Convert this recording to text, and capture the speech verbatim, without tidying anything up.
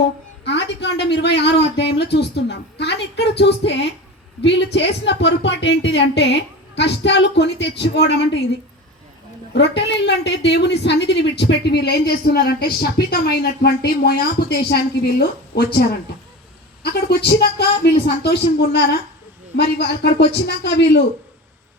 ఆది కాండం ఇరవై ఆరో అధ్యాయంలో చూస్తున్నాం. కానీ ఇక్కడ చూస్తే వీళ్ళు చేసిన పొరపాటు ఏంటిది అంటే కష్టాలు కొని తెచ్చుకోవడం. అంటే ఇది రొట్టెలిల్లు అంటే దేవుని సన్నిధిని విడిచిపెట్టి వీళ్ళు ఏం చేస్తున్నారంటే శపితమైనటువంటి మోయాబు దేశానికి వీళ్ళు వచ్చారంట. అక్కడికి వచ్చినాక వీళ్ళు సంతోషంగా ఉన్నారా? మరి అక్కడికి వచ్చినాక వీళ్ళు.